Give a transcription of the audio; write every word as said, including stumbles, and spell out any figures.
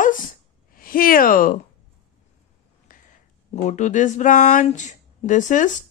Here. Go to this branch. This is